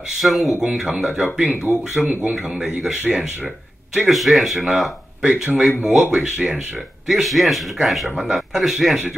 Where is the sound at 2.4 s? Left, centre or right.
Centre.